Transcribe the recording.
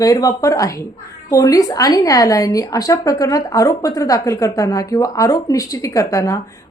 गैरवापर आहे. पोलीस आणि न्यायालयांनी अशा प्रकरणात आरोपपत्र दाखल करताना किंवा आरोप निश्चिती करताना.